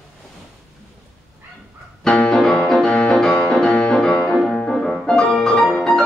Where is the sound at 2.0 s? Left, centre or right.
Centre.